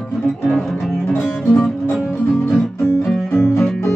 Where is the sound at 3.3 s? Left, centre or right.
Centre.